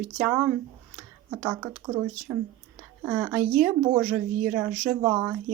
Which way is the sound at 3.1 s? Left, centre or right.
Centre.